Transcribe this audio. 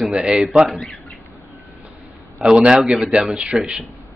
The A button. I will now give a demonstration.